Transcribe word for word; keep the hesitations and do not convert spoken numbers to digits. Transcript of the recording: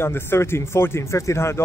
On the thirteen, fourteen, fifteen hundred.